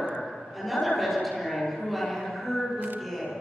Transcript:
Another vegetarian who I had heard was gay.